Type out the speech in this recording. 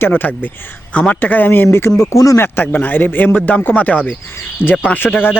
কেন থাকবে? আমার টাকায় আমি এমবি কিনবো, কোনো ম্যাথ থাকবে না। এর এমবির দাম কমাতে হবে, যে 500 টাকা।